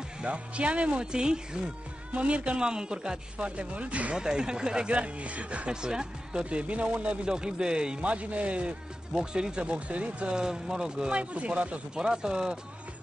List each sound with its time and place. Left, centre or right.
0.2 s speech: right
2.1 s speech: right
4.2 s speech: centre
4.9 s speech: right
5.7 s speech: centre
8.0 s speech: right
9.1 s speech: centre
9.7 s speech: right
10.3 s speech: centre